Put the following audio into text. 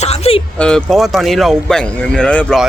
30 เออเพราะว่าตอนนี้เราแบ่งเงินแล้วเรียบร้อย